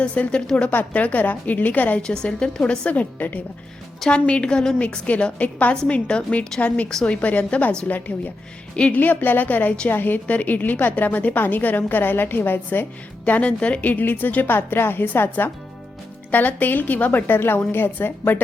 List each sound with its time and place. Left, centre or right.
0.0 s a woman's voice: left
2.0 s a woman's voice: centre
4.8 s a woman's voice: left
9.0 s a woman's voice: left